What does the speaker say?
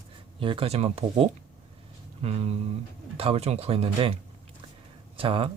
여기까지만 보고 답을 좀 구했는데, 자,